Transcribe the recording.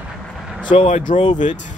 So I drove it.